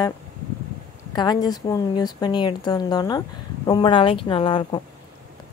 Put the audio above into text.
காஞ்ச spoon use பண்ணி எடுத்து வந்தோன்னா ரொம்ப நாளைக்கு நல்லாயிருக்கும்.